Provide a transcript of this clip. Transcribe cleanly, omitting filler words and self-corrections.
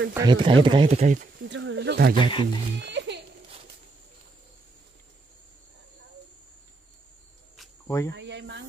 Cállate, cállate, cállate, cállate. Cállate. Oiga.